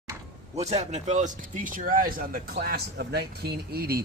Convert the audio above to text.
What's happening, fellas? Feast your eyes on the class of 1980.